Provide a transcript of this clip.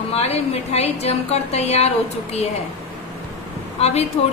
हमारी मिठाई जमकर तैयार हो चुकी है। अभी थोड़ी।